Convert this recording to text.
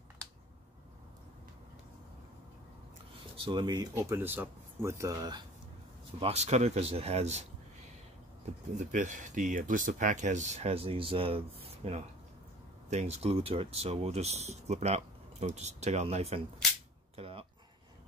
So let me open this up with the box cutter, because it has the blister pack has these things glued to it. So we'll just flip it out. We'll just take out a knife and cut it out.